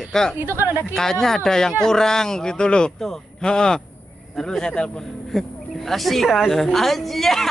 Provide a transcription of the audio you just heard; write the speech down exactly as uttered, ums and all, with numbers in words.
Kak, Itu kan ada Kia. Kayaknya ada yang kurang gitu loh. Itu. Heeh. Ntar dulu saya telepon. Asik. Aja.